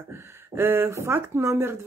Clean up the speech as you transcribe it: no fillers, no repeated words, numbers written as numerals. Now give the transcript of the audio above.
Факт номер 2.